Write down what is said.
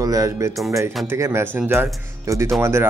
চলে আসবে। তোমরা এখান থেকে মেসেঞ্জার যদি তোমাদের